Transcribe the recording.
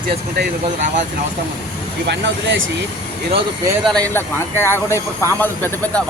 చేసుకుంటే ఈరోజు రావాల్సిన అవసరం ఉంది. ఇవన్నీ వదిలేసి ఈరోజు పేదల ఇళ్ళకు అంతే కాకుండా ఇప్పుడు ఫామ్ హౌస్ పెద్ద పెద్ద.